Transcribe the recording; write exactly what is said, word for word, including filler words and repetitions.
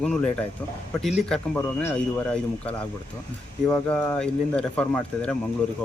Late ಆಯಿತು. But ಇಲ್ಲಿ ಕರ್ಕೊಂಬರುವಾಗಲೇ ಐದುವರೆ, ಐದು ಮುಕ್ಕಾಲು ಆಗ್ಬಿಡ್ತು. ಇವಾಗ ಇಲ್ಲಿಂದ ರೆಫರ್ ಮಾಡ್ತಿದ್ದಾರೆ ಮಂಗಳೂರಿಗೆ.